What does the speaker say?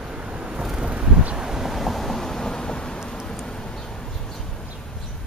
(no speech)